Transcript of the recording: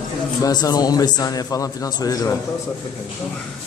Ben sana 15 saniye falan filan söyledim.